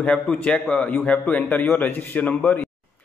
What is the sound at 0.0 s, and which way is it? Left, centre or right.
A man's voice, centre.